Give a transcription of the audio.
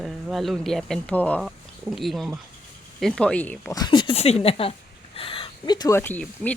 ว่าลุงเดียเป็นพ่ออุ๋งอิ๋งบ่ เป็นพ่อเอกบ่ จั่งซี้นะ มีทั่วทีปมี